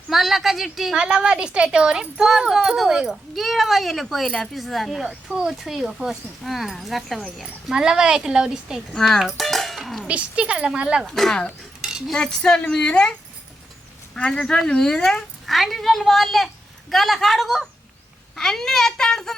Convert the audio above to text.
మల్లక్క జిట్టి. మల్లవ్వ దిష్టి అయితే ఓని తూ తూ ఇగో. గీడ పోయలే పోయలే పిసుదాన్ని. ఇగో తూ తూ ఇగో పోసిన. గట్ల పోయాలి. మల్లవ్వ అయితే లవ్ దిష్టి అయితే. దిష్టి కల్లా మల్లవ్వ. తెచ్చేటోళ్ళు మీరే, అంటేటోళ్ళు మీరే. అంటే వాళ్ళే గల కడుగు అన్ని ఎత్తాడుతున్నా.